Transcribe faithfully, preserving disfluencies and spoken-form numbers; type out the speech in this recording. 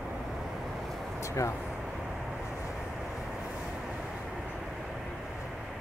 Tja.